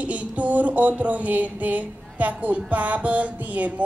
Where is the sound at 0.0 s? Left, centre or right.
Centre.